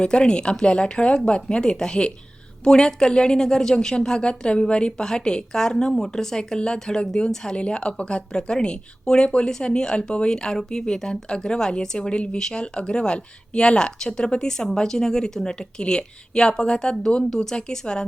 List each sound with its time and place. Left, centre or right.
0.0 s speech: centre